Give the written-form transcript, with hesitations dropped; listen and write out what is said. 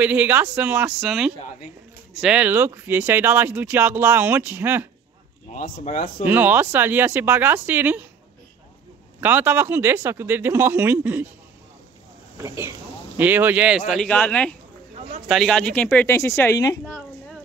Ele regaçando, laçando, hein? Cê é louco, filho. Esse aí da laje do Thiago lá ontem, hã? Nossa, bagaçou. Nossa, ali ia ser bagaceiro, hein? Calma, eu tava com desse, só que o dele deu mó ruim. E aí, Rogério, você tá ligado, né? Você tá ligado de quem pertence esse aí, né? Não, não.